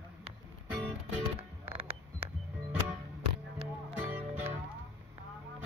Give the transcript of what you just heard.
(no speech)